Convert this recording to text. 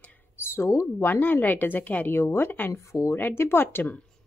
So 1 I'll write as a carryover and 4 at the bottom.